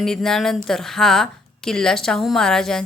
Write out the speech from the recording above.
निधनानंतर हा किल्ला शाहू महाराजांच्या.